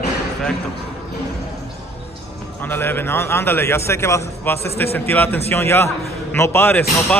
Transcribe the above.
Perfecto. Ándale, Evan, ándale. Ya sé que vas a sentir la tensión ya. No pares, no pares.